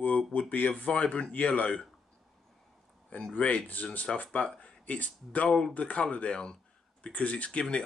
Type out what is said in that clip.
Would be a vibrant yellow and reds and stuff, but it's dulled the colour down because it's given it